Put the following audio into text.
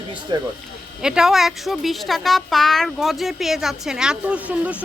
20 টাকা গজ। এটাও 120 টাকা পার গজে পেয়ে যাচ্ছেন। এত সুন্দর।